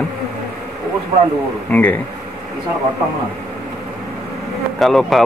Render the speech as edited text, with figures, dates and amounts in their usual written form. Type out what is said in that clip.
Oh, sebelah dhuwur. Nggih. Isor gotong lah. Kalau bawah.